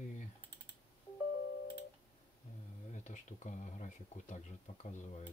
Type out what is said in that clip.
И эта штука графику также показывает.